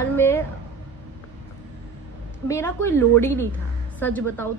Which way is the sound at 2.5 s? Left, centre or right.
Centre.